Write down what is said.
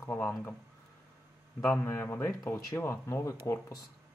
Аквалангом. Данная модель получила новый корпус.